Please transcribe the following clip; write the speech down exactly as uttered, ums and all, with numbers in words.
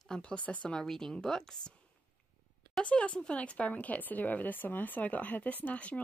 And plus their summer reading books. I also got some fun experiment kits to do over the summer, so I got her this National